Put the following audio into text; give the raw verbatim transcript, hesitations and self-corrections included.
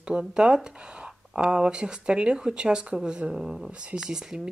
Имплантат, а во всех остальных участках в связи с